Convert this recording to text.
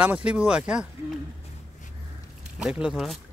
मछली भी हुआ क्या? देख लो थोड़ा।